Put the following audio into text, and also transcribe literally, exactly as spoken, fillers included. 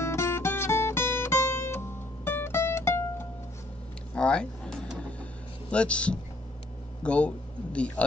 All right, let's go the